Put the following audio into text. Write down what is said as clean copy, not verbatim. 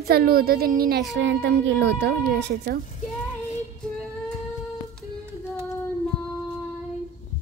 चालू होतं, त्यांनी नॅशनल अँथम केलं होतं USAचं. Gave proof through the night.